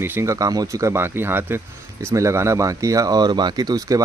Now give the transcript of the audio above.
Finishing का काम हो चुका है, बाकी हाथ इसमें लगाना बाकी है। और बाकी तो उसके बाद।